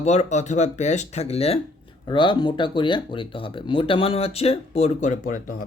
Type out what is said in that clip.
জবর অথবা পেশ থাকলে র মোটা করিয়া পড়িতে হবে। মোটা মানে হচ্ছে পোর করে পড়তে হবে।